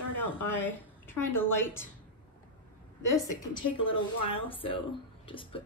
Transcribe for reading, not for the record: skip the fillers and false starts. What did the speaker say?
Start out by trying to light this. It can take a little while, so just put